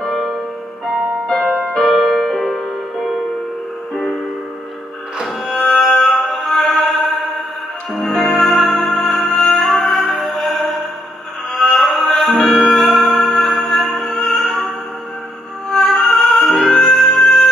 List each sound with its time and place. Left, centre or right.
0.0 s music: centre
1.2 s music: centre
1.7 s music: centre
5.4 s music: centre
6.6 s music: centre
7.9 s music: centre
8.5 s music: centre
15.8 s music: centre